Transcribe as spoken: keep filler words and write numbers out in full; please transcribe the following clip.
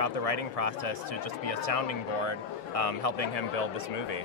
The writing process to just be a sounding board, um, helping him build this movie.